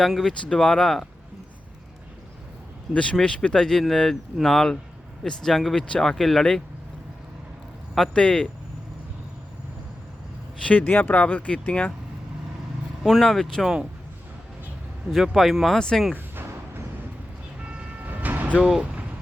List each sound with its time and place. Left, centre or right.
0.0 s speech: centre
0.4 s speech: centre
2.9 s speech: centre
8.1 s speech: centre
10.6 s speech: left
10.8 s speech: left
11.1 s speech: left
13.0 s speech: centre
15.1 s speech: centre
16.1 s music: right
17.6 s vehicle: right